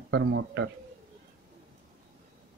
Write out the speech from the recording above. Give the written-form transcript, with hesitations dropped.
Promoter.